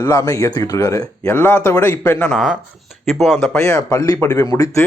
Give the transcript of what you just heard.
எல்லாமே ஏற்றுக்கிட்டு இருக்காரு. எல்லாத்த விட இப்போ என்னன்னா, இப்போ அந்த பையன் பள்ளி படிப்பை முடித்து.